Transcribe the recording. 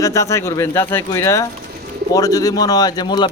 যাচাই করবেন, যাচাই কইরা পরে যদি মনে হয় যে মোল্লা।